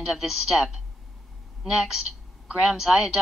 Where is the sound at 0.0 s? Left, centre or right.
Centre.